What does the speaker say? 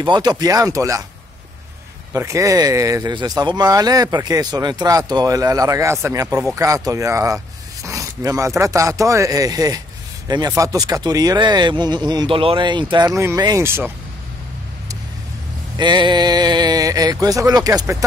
Volte ho pianto là, perché se stavo male, perché sono entrato e la ragazza mi ha provocato, mi ha maltrattato e mi ha fatto scaturire un dolore interno immenso. E questo è quello che aspettavo.